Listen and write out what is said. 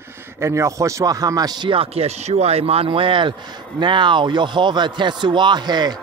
In Yahushua HaMashiach, Yeshua, Emmanuel, now, Jehovah Tesuahe.